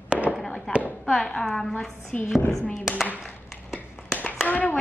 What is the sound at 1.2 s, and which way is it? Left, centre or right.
Speech, centre.